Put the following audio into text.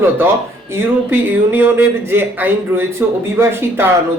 মূলত ইউরোপীয় ইউনিয়নের যে আইন রয়েছে অভিবাসী তাড়ানোর।